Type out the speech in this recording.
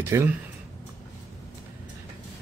Mete l.